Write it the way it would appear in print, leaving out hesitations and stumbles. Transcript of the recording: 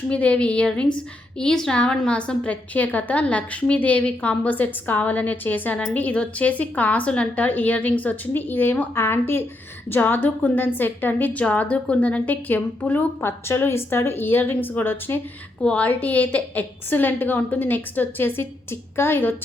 Lakshmidevi ear rings. ఈ శ్రావణ మాసం ప్రత్యేకత లక్ష్మీదేవి కాంబో సెట్స్ కావాలనే చేశానండి. ఇది వచ్చేసి కాసులు అంటారు, ఇయర్ రింగ్స్ వచ్చింది. ఇదేమో యాంటీ జాదు కుందన్ సెట్ అండి. జాదు కుందన్ అంటే కెంపులు పచ్చలు ఇస్తాడు. ఇయర్ రింగ్స్ కూడా వచ్చినాయి. క్వాలిటీ అయితే ఎక్సలెంట్గా ఉంటుంది. నెక్స్ట్ వచ్చేసి టిక్కా. ఇది.